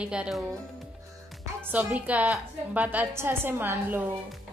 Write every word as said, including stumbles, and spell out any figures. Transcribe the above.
करो, सभी का बात अच्छा से मान लो।